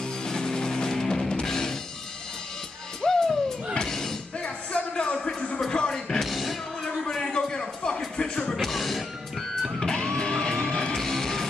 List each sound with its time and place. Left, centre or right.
0.2 s music: centre
3.0 s music: centre
4.4 s music: left
5.7 s music: centre
6.2 s music: centre
7.1 s a sound: centre
8.5 s music: centre
9.8 s music: centre
11.0 s music: centre